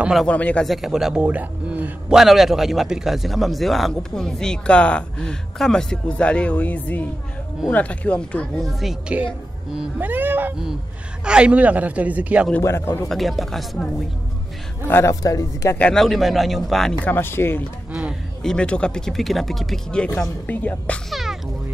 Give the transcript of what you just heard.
Kama unavyoona mwenye kazi yake ya bodaboda. Bwana yule atoka Jumapili kazi, kama mzee wangu pumzika. Kama siku za leo hizi unatakiwa mtu upumzike. Umeelewa? Ah, imekuja akatafuta riziki yangu yule bwana kaondoka gea mpaka asubuhi. Katafuta riziki yake anarudi maeneo ya nyumbani kama sheli. Imetoka pikipiki na pikipiki gea ikampiga pa.